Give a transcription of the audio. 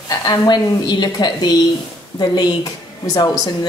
And when you look at the league results and